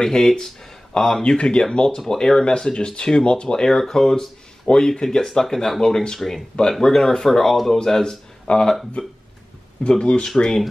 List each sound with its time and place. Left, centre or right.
0.0 s speech: centre
4.6 s speech: centre
8.5 s speech: left